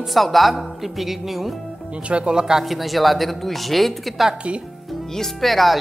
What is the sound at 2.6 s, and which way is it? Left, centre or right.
Speech, centre.